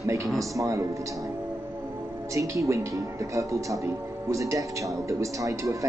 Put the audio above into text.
Making her smile all the time. Tinky Winky, the purple tubby, was a deaf child that was tied to a fence.